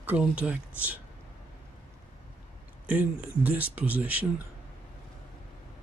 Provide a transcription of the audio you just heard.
Contacts in this position.